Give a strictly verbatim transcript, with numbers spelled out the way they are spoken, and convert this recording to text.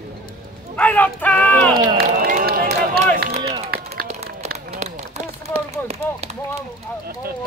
はい、乗ったー。 Boys. Two small boys. More, more, more.